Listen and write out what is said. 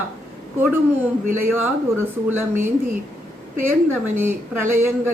கொடுமூம் விளையாதொரு சூலமேந்தி பேர்ந்தவனே பிரளயங்கள்.